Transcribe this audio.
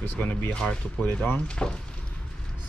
It's gonna be hard to put it on.